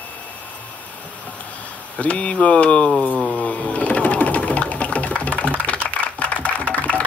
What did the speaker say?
Haribol.